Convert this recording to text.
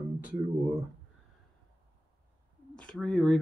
2 or 3 or even.